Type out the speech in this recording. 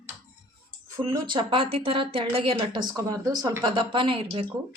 Full chapati ಥರ ತೆಳ್ಳಗೆ ಲಟ್ಟಿಸ್ಕೋಬಾರ್ದು, ಸ್ವಲ್ಪ ದಪ್ಪನೇ ಇರಬೇಕು.